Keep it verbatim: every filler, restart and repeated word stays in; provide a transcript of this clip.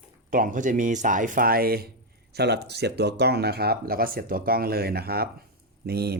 กล่องก็จะมีสายไฟ สำหรับเสียบตัวกล้องนะครับ แล้วก็เสียบตัวกล้องเลยนะครับ นี่